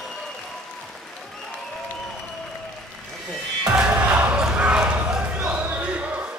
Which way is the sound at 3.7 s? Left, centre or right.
Centre.